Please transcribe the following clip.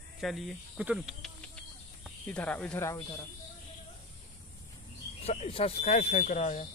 चलिए कुतुन इधर आओ, इधर आओ, इधर आओ, सब्सक्राइब कराओ यार।